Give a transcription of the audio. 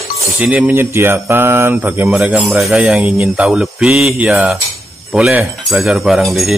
Di sini menyediakan bagi mereka-mereka yang ingin tahu lebih ya, boleh belajar bareng di sini.